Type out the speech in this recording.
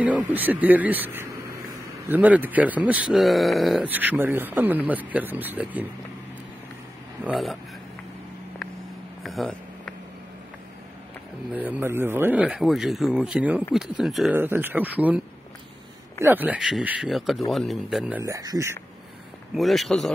Akk c'est des risques. Tezmer ad d-tekker tmes, ad tekcem ar yexxamen ma tekker tmes dakini. Voilà. Aha. Mer lebɣi, leḥwayeǧ-agi wikini akk ad ten-ttḥuccun. Ilaq leḥcic, ilaq ad d-uɣalen imdanen ar leḥcic. Mulac xeẓer.